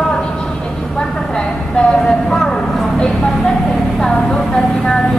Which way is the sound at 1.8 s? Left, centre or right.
Centre.